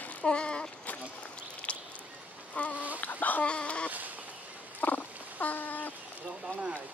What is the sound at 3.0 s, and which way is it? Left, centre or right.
Chicken, left.